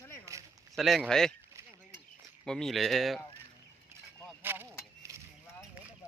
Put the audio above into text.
สะแลงไผ บ่มีแล้ว